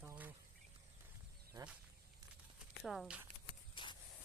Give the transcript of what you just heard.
Hah? Chao.